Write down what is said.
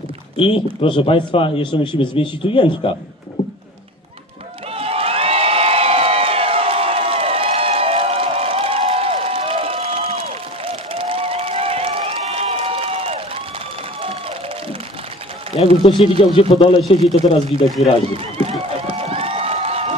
I proszę Państwa, jeszcze musimy zmieścić tu Jędrka. Jakby ktoś nie widział, gdzie po dole siedzi, to teraz widać wyraźnie.